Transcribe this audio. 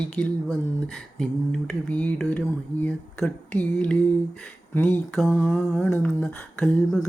വന്ന് നിന്നുടെ വീടൊരു മയ്യക്കട്ടില് നീ കാണുന്ന കൽബക.